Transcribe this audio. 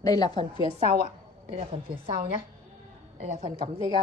Đây là phần phía sau ạ. Đây là phần phía sau nhá. Đây là phần cắm dây.